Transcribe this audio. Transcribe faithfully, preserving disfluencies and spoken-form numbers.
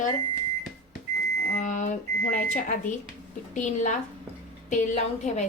तर होण्याच्या आधी टीनला तेल लावून ठेवायचं.